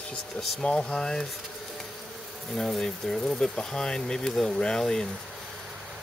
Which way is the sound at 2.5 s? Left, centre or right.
Centre.